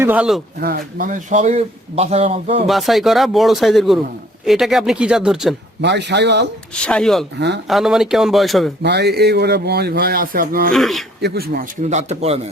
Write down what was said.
ভালো। হ্যাঁ, মানে সবই বাসা মাল তো। বাছাই করা বড় সাইজের গরু। এটাকে আপনি কি জাত ধরছেন? ভাই সাইওয়াল। শাহিওয়াল। হ্যাঁ। আনুমানিক কেমন বয়স হবে? ভাই এই গোটা বয়স ভাই আছে আপনার 21 মাস, কিন্তু দাঁতটা পড়ে না।